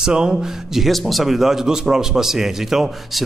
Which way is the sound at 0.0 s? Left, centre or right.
Centre.